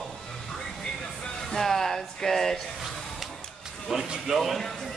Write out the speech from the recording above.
Oh, that was good. Want to keep going?